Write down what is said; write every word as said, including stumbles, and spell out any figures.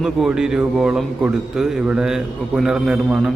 കോടി രൂപയോളം കൊടുത്ത് ഇവിടെ പുനർനിർമ്മാണം.